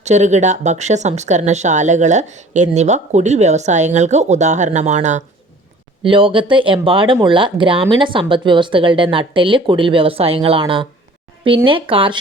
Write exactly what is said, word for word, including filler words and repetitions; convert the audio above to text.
ചെറുകിട ഭക്ഷ്യ സംസ്കരണശാലകൾ എന്നിവ കുടിൽ വ്യവസായങ്ങൾക്ക് ഉദാഹരണമാണ്. ലോകത്ത് എമ്പാടുമുള്ള ഗ്രാമീണ സമ്പദ് വ്യവസ്ഥകളുടെ നട്ടെല്ല് കുടിൽ വ്യവസായങ്ങളാണ്. പിന്നെ കാർഷിക.